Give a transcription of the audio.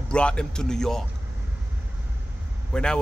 Brought them to New York. When I